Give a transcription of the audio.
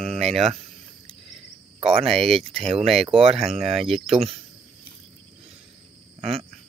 Này nữa. Cỏ này hiệu này của thằng Việt Trung. Ừ.